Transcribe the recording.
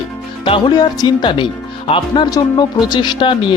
তাহলে আর চিন্তা নেই, আপনার জন্য প্রচেষ্টা নিয়ে।